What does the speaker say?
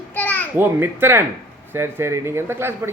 ஓ, மித்திரன். சரி சரி. நீங்கள் எந்த கிளாஸ்?